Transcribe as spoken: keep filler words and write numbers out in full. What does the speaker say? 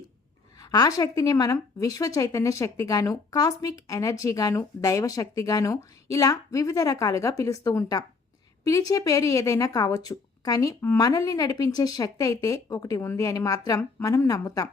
ఆ శక్తిని మనం విశ్వ చైతన్య శక్తిగాను, కాస్మిక్ ఎనర్జీగాను, దైవ శక్తిగాను ఇలా వివిధ రకాలుగా పిలుస్తూ ఉంటాం. పిలిచే పేరు ఏదైనా కావచ్చు, కానీ మనల్ని నడిపించే శక్తి అయితే ఒకటి ఉంది అని మాత్రం మనం నమ్ముతాం.